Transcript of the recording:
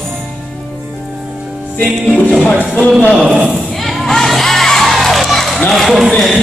Sing with your heart full of love. Now, of course,